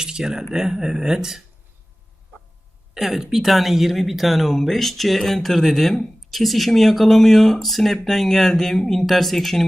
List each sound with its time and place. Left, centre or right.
0.0 s speech: centre
2.9 s speech: centre